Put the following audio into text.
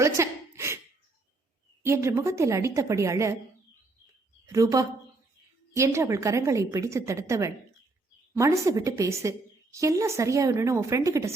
தொலைச்சேன் என்று முகத்தில் அடித்தபடி அழ, ரூபா என்று அவள் கரங்களை பிடித்து தடுத்தவன், மனசு விட்டு பேசு, எல்லாம் சரியாயிடும்னு உன் ஃப்ரெண்டு கிட்ட.